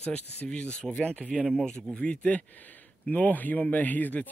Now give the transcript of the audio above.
Среща се вижда Славянка, вие не може да го видите, но имаме изглед.